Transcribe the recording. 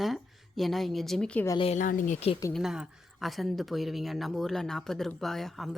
ஏன்னா இங்கே ஜிமிக்கி விலையெல்லாம் நீங்கள் கேட்டிங்கன்னா அசந்து போயிடுவீங்க. நம்ம ஊரில் 40 ரூபாய், 50.